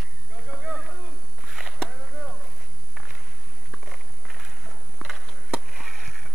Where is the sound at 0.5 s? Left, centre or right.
Centre.